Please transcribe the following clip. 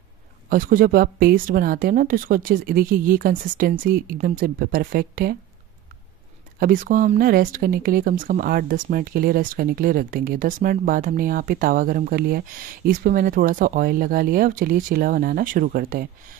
और इसको जब आप पेस्ट बनाते हैं ना तो इसको अच्छे से देखिए, ये कंसिस्टेंसी एकदम से परफेक्ट है। अब इसको हम ना रेस्ट करने के लिए कम से कम 8-10 मिनट के लिए रेस्ट करने के लिए रख देंगे। 10 मिनट बाद हमने यहाँ पे तावा गरम कर लिया है। इस पे मैंने थोड़ा सा ऑयल लगा लिया है। अब चलिए चिला बनाना शुरू करते हैं।